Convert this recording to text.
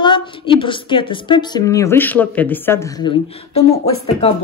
І брускети з пепсі мені вийшло 50 гривень. Тому ось така.